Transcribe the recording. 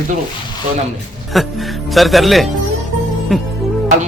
ఇద్దరు సోనంని. సరే సర్లే.